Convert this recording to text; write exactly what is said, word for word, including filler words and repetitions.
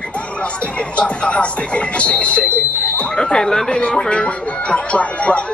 Okay, London going first.